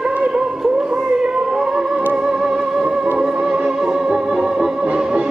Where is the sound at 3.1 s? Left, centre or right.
Centre.